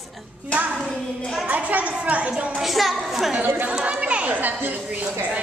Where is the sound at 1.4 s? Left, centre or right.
Right.